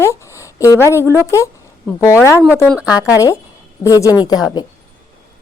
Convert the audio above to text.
এবার এগুলোকে বড়ার মতন আকারে ভেজে নিতে হবে।